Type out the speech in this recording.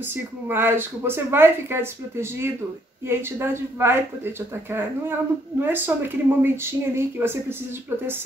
Círculo mágico, você vai ficar desprotegido e a entidade vai poder te atacar. Não é só naquele momentinho ali que você precisa de proteção.